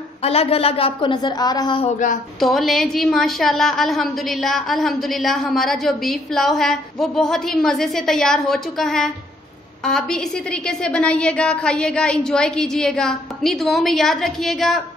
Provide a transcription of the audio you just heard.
अलग अलग आपको नज़र आ रहा होगा। तो लें जी माशाल्लाह अल्हम्दुलिल्लाह अल्हम्दुलिल्लाह हमारा जो बीफ पुलाव है वो बहुत ही मज़े से तैयार हो चुका है। आप भी इसी तरीके से बनाइएगा, खाइएगा, इंजॉय कीजिएगा। अपनी दुआओं में याद रखिएगा।